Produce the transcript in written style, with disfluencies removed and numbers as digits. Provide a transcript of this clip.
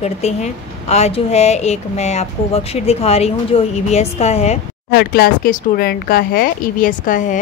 करते हैं। आज जो है एक मैं आपको वर्कशीट दिखा रही हूँ जो EVS का है, थर्ड क्लास के स्टूडेंट का है, EVS का है।